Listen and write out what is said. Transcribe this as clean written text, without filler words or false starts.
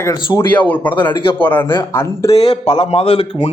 சூர்யா ஒரு படத்தை நடிக்க போறான்னு அன்றே பல மாதங்களுக்கு.